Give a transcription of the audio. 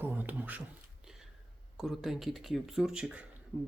Тому що коротенький такий обзорчик.